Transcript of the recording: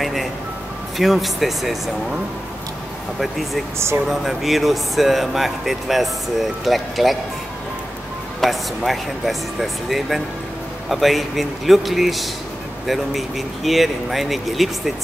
Meine fünfte Saison, aber dieser Coronavirus macht etwas klack, klack, was zu machen, das ist das Leben. Aber ich bin glücklich, darum ich bin hier in meine geliebte.